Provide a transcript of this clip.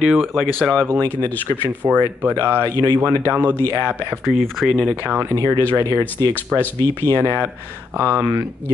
Like I said, I'll have a link in the description for it, but you want to download the app after you've created an account, and here it is right here. It's the ExpressVPN app.